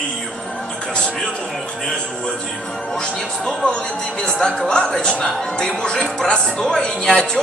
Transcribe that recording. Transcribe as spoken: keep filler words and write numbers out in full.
Киеву, да ко светлому князю Владимиру. Уж не вздумал ли ты бездокладочно? Ты мужик простой и не.